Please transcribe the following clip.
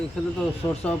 এখানে তো source of.